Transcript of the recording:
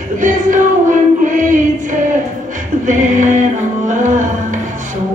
There's no one greater than Allah. So.